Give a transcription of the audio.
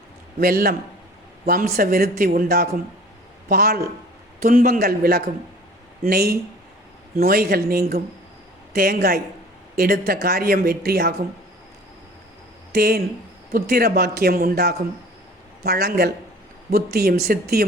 வெல்லம் வம்ச விருத்தி உண்டாகும். பால் துன்பங்கள் விலகும். நெய் நோய்கள் நீங்கும். தேங்காய் எடுத்த காரியம் வெற்றியாகும். தேன் புத்திர பாக்கியம் உண்டாகும். பழங்கள் புத்தியும் சித்தியும்.